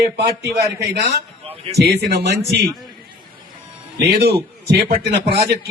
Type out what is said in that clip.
Party వారికైనా చేసిన మంచి లేదు, చేపట్టిన ప్రాజెక్టు.